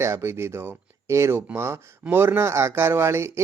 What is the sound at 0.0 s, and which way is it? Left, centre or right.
A man's voice, right.